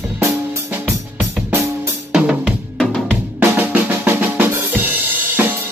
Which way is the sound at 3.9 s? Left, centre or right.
Right.